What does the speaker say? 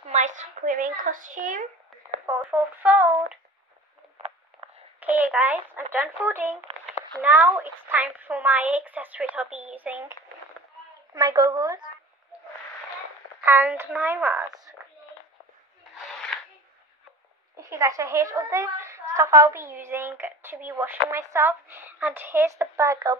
My swimming costume. Fold, fold, fold. Okay, guys, I'm done folding. Now it's time for my accessories I'll be using. My goggles and my mask. Okay guys, so here's all the stuff I'll be using to be washing myself, and here's the bag I'll